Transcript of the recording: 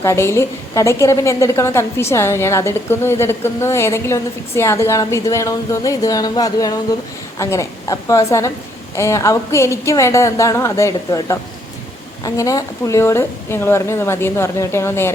കടയിൽ കയറിയ പിന്നെ എന്തെടുക്കണോ കൺഫ്യൂഷനാണ്. ഞാൻ അതെടുക്കുന്നു ഇതെടുക്കുന്നു, ഏതെങ്കിലും ഒന്ന് ഫിക്സ് ചെയ്യാം. അത് കാണുമ്പോൾ ഇത് വേണമെന്ന് തോന്നുന്നു, ഇത് കാണുമ്പോൾ അത് വേണമെന്ന് തോന്നുന്നു. അങ്ങനെ അപ്പോൾ അവസാനം അവൾക്കും എനിക്കും വേണ്ടത് എന്താണോ അതെടുത്തു കേട്ടോ. അങ്ങനെ പുള്ളിയോട് ഞങ്ങൾ പറഞ്ഞു ഇത് മതിയെന്ന് പറഞ്ഞു കേട്ടോ. ഞങ്ങൾ നേരെ.